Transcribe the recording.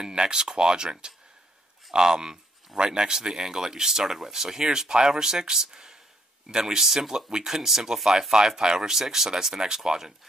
Next quadrant, right next to the angle that you started with. So here's pi over 6. Then we couldn't simplify 5 pi over 6, so that's the next quadrant.